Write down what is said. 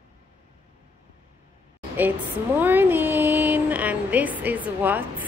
It's morning and this is what